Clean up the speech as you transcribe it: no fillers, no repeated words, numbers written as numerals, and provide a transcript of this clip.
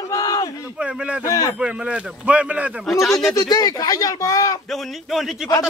বয়ে মিলাই দেম, বয়ে মিলাই দেম, বয়ে মিলাই দেম। কোনো দিকে তুই দেখ খাই গেল বাপ। দেখুন নি, দেখুন কি কথা।